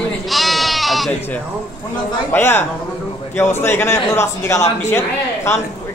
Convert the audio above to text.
আচ্ছা আচ্ছা ভাইয়া, কি অবস্থা এখানে? কোনো রাজনৈতিক আলাপ নিষেধ খান।